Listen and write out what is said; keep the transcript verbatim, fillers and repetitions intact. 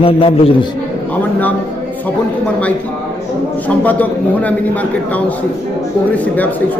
আপনার নাম রজনী। আমার নাম স্বপন কুমার মাইতি, সম্পাদক, মোহনা mini market township progressive ব্যবসায়ী।